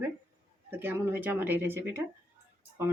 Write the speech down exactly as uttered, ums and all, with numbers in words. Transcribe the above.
তো কেমন হয়েছে আমার এই রেসিপিটা?